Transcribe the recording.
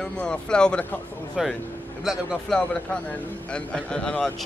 Them gonna fly over the counter. Oh, sorry. Them black them gonna fly over the counter and our.